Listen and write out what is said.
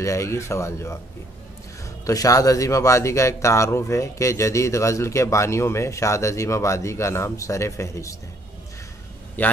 जाएगी सवाल जवाब की। तो शाद अज़ीमाबादी का एक तारुफ़ है कि जदीद गज़ल के बानियों में शाद अज़ीमाबादी का नाम सरे फहरिस्त है।